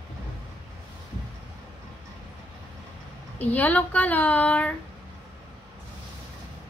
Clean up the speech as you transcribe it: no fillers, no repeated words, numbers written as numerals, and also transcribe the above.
Yellow color.